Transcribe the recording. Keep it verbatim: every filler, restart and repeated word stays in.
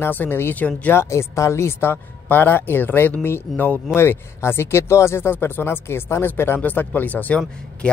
Nascent Edition ya está lista para el Redmi Note nueve. Así que todas estas personas que están esperando esta actualización, que